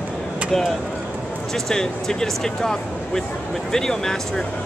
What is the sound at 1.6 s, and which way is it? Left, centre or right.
Speech, centre.